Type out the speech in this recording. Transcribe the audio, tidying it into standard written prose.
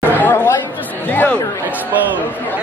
Bro, why you just Gio exposed?